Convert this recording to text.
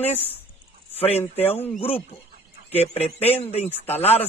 Frente a un grupo que pretende instalar.